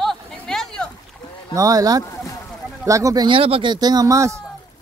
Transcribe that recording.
En medio. No, adelante. La cumpleañera para que tenga más.